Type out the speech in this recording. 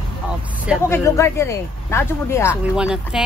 Of Cebu. Ako kay lugar dire. Naa mo diha. So we wanna thank